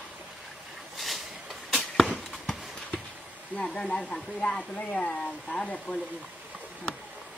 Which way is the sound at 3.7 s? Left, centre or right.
Centre.